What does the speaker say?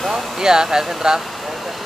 Iya, KL Sentral.